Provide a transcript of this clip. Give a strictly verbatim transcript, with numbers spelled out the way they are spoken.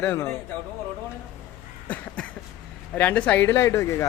രണ്ട് സൈഡിലായിട്ട് വെക്കുക.